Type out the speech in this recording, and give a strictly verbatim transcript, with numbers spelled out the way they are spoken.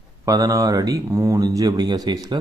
பதினாறு அடி மூணு இன்ச்சு அப்படிங்கிற சைஸில்.